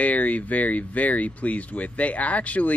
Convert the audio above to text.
Very, very, very pleased with. They actually